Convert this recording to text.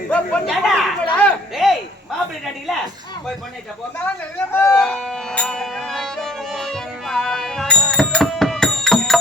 ஏண்டா? டேய், மாப்பிள்ளை டாடில போய் பொண்ணுகிட்ட போ. நான்.